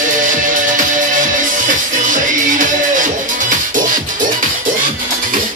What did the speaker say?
Sexy lady.